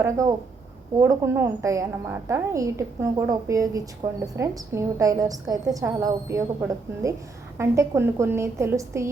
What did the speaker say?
త్వరగా ఊడకుండా ఉంటాయి అన్నమాట. ఈ టిప్ను కూడా ఉపయోగించుకోండి ఫ్రెండ్స్. న్యూ టైలర్స్కి అయితే చాలా ఉపయోగపడుతుంది. అంటే కొన్ని కొన్ని తెలుస్తాయి.